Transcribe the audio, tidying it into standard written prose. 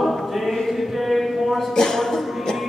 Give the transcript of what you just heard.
Day to day pours towards me.